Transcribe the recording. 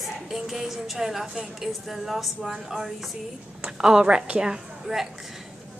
Engaging trailer, I think, is the last one, REC. Oh, Rec, yeah. Rec.